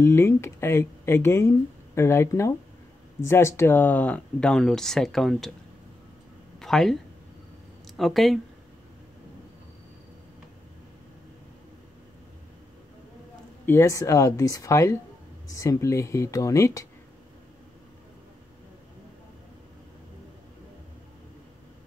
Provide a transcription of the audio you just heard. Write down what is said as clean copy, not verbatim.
Link again right now. Just download second file. Okay, yes, this file, simply hit on it.